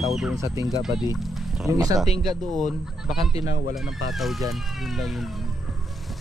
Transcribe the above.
Doon sa tingga, buddy. Yung isang tingga doon, bakante na, wala nang pataw dyan. Yun lang yun.